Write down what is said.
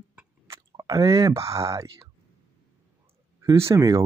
अरे भाई फिर से मेगा।